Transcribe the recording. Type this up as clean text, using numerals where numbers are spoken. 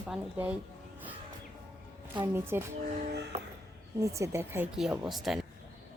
পানি দেয়। আর নিচে দেখায় কি অবস্থা।